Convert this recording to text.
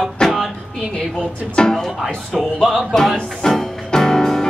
God being able to tell I stole a bus.